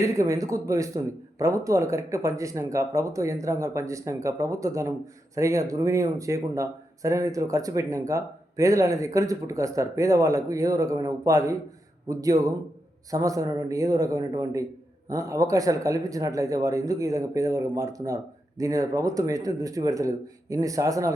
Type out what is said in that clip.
పేదరికం ఎందుకు ఉద్భవిస్తుంది? ప్రభుత్వాలు కరెక్ట్గా పనిచేసినాక, ప్రభుత్వ యంత్రాంగాలు పనిచేసినాక, ప్రభుత్వ ధనం సరిగా దుర్వినియోగం చేయకుండా సరైన రీతిలో ఖర్చు పెట్టినాక పేదలు అనేది ఎక్కడి నుంచి పుట్టుకొస్తారు? పేదవాళ్ళకు ఏదో రకమైన ఉపాధి, ఉద్యోగం, సమస్తమైనటువంటి ఏదో రకమైనటువంటి అవకాశాలు కల్పించినట్లయితే వారు ఎందుకు ఈ విధంగా పేదవారుగా మారుతున్నారు? దీని మీద ప్రభుత్వం ఎటువంటి దృష్టి పెడతలేదు. ఎన్ని శాసనాలు.